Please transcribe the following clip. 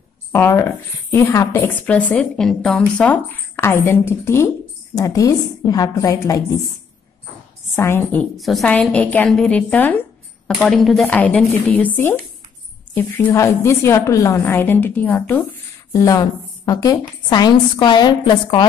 Or you have to express it in terms of identity, that is, you have to write like this, sin A. So sin A can be written according to the identity. You see, if you have this, you have to learn identity, you have to learn. Okay, sin square plus cos.